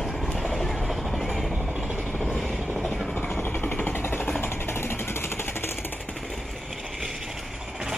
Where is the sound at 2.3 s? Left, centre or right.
Centre.